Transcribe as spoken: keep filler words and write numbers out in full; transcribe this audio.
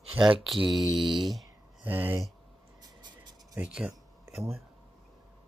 Shaki. Hi. Wake up. Come on.